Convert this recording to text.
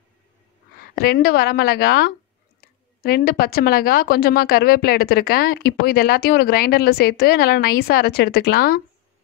2 வரமிளகா, 2 பச்சை மிளகா, கொஞ்சமாக கருவேப்பிலை எடுத்திருக்கேன். இப்போ இது எல்லாத்தையும் ஒரு கிரைண்டரில் சேர்த்து நல்லா நைஸாக அரைச்சி எடுத்துக்கலாம்.